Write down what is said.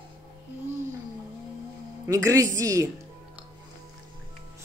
Не грызи.